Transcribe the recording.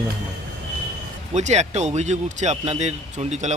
বলছি, একটা অভিযোগ উঠছে আপনাদের চণ্ডীতলা।